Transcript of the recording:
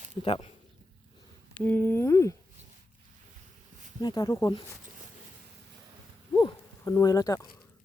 เจ้า นี่เจ้าทุกคน อู้ หน่วยแล้วเจ้า